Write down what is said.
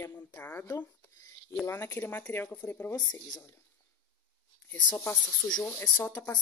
Diamantado. E lá naquele material que eu falei pra vocês, olha. É só passar, sujou, é só tá passando.